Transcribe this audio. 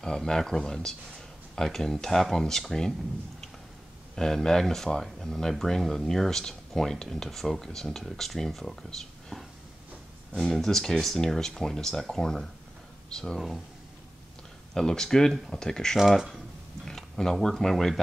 macro lens, I can tap on the screen and magnify, and then I bring the nearest point into focus, into extreme focus. And in this case, the nearest point is that corner. So that looks good. I'll take a shot, and I'll work my way back.